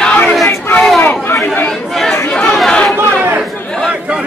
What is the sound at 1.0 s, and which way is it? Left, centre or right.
Chatter, left.